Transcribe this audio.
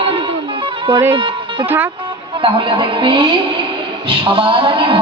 পরে তো থাক। তাহলে দেখবি সবার আগে।